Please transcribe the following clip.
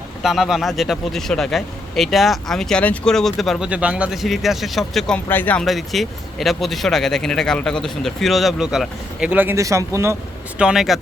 টানাবানা, যেটা 2500 টাকায়। এটা আমি চ্যালেঞ্জ করে বলতে পারবো যে বাংলাদেশের ইতিহাসের সবচেয়ে কম প্রাইসে আমরা দিচ্ছি এটা 2500 টাকায়। দেখেন এটা কালারটা কত সুন্দর, ফিরোজা ব্লু কালার। এগুলো কিন্তু সম্পূর্ণ স্টোনে কাজ।